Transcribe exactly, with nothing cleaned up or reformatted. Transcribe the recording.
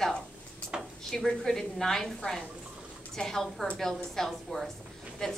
She recruited nine friends to help her build a sales force that's